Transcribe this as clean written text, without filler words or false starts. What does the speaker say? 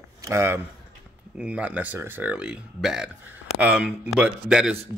Not necessarily bad. But that is